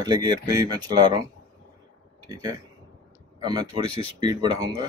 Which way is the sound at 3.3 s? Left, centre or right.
Centre.